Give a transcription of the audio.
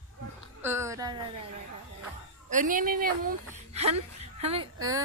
เออได้ได้ได้ได้ได้ เออเนี่ยเนี่ยเนี่ยมุมหันหันเออ